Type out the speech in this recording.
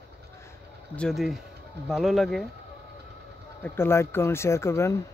যদি ভালো লাগে একটা like, comment, share করবেন।